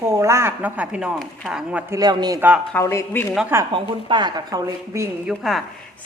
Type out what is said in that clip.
คราชเนาะค่ะพี่น้องค่ะงวดที่แล้วนี่ก็เขาเลขวิ่งเนาะค่ะ ของคุณป้ากับเขาเลขวิ่งอยู่ค่ะ